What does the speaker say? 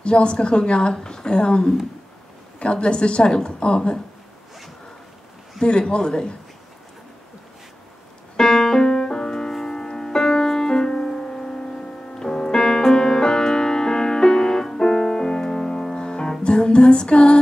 Jag ska sjunga God Bless the Child av Billie Holiday. Then the sky.